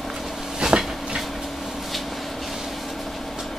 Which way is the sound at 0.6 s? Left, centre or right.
Centre.